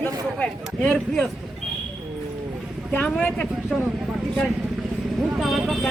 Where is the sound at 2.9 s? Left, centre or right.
Left.